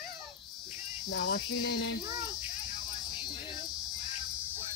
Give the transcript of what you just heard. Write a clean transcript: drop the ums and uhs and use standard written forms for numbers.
Now watch me, Nene.